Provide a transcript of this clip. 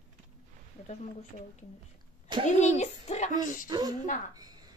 Я тоже могу все выкинуть. И мне не страшно.